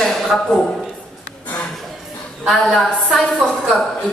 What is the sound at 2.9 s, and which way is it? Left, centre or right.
A woman's voice, centre.